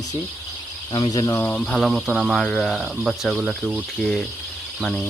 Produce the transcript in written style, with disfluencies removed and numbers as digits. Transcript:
আমি যেন ভালো মতন আমার বাচ্চাগুলোকে উঠিয়ে মানে।